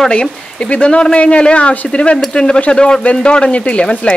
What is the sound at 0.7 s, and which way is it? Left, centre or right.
Speech, left.